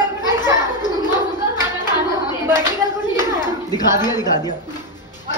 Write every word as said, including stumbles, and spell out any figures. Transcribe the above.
अच्छा, वर्टिकल को नहीं दिखाया? दिखा दिया दिखा दिया।